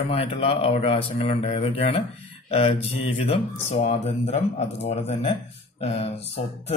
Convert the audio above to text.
മായിട്ടുള്ള അവകാശങ്ങളുണ്ട്. ഏതൊക്കെയാണ്? ജീവിതം, സ്വാതന്ത്ര്യം, അതുപോലെ തന്നെ സ്വത്ത്.